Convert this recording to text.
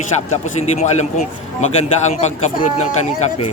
Shop tapos hindi mo alam kung maganda ang pagka-brewed ng kaning kape.